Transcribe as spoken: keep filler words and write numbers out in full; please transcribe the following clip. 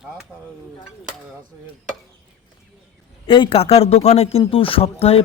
এই কাকার দোকানে কিন্তু সপ্তাহে।